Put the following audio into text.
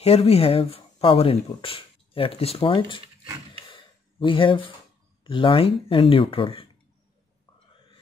Here we have power input. At this point we have line and neutral.